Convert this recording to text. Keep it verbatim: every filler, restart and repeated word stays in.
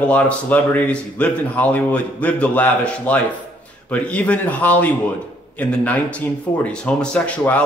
A lot of celebrities, he lived in Hollywood, he lived a lavish life. But even in Hollywood in the nineteen forties, homosexuality